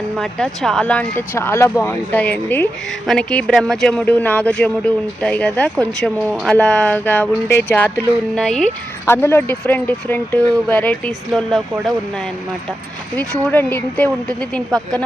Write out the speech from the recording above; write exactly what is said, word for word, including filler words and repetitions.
అన్నమాట. చాలా అంటే చాలా బాగుంటాయండి. మనకి బ్రహ్మజముడు, నాగజముడు ఉంటాయి కదా, కొంచెము అలాగా ఉండే జాతులు ఉన్నాయి. అందులో డిఫరెంట్ డిఫరెంట్ వెరైటీస్లలో కూడా ఉన్నాయన్నమాట. ఇవి చూడండి, ఇంతే ఉంటుంది. దీని పక్కన.